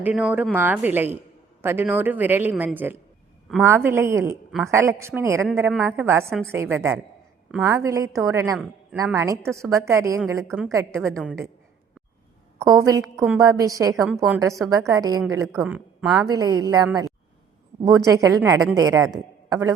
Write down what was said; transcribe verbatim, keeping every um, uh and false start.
பதினோரு மாவிலை, பதினோரு விரலி மஞ்சள். மாவிலையில் மகாலட்சுமி நிரந்தரமாக வாசம் செய்வதால் மாவிலை தோரணம் நாம் அனைத்து சுபகாரியங்களுக்கும் கட்டுவதுண்டு. கோவில் கும்பாபிஷேகம் போன்ற சுபகாரியங்களுக்கும் மாவிலை இல்லாமல் பூஜைகள் நடந்தேறாது. அவ்வளவு.